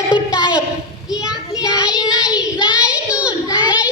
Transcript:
कुठं आहे? नाही नाही, जा इथून.